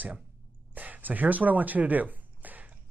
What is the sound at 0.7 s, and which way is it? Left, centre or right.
Speech, right.